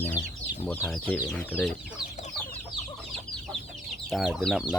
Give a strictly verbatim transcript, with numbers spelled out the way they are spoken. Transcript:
แหน่บ่ถ่ายเทมันก็เลย ตายไปนำ.